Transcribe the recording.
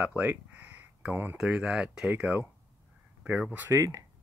Plate going through that TayCo variable speed.